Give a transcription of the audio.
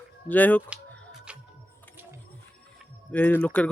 যাই হোক, এই লোকের।